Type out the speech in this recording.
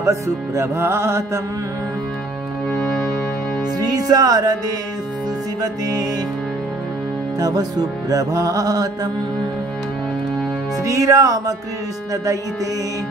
సుప్రభాతం. శ్రీ శారదే శివతే తవ సుప్రభాతం. శ్రీరామకృష్ణ దయితే.